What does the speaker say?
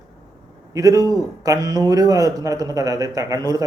ഇതൊരു കണ്ണൂർ ഭാഗത്ത് നടക്കുന്ന കഥ, അതായത് കണ്ണൂർ.